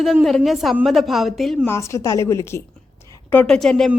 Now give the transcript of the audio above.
നിറഞ്ഞ സമ്മതഭാവത്തിൽ മാസ്റ്റർ തലകുലുക്കി. ടോട്ടോച്ചാന്റെ.